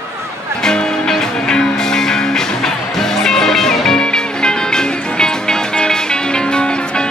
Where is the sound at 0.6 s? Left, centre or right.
Centre.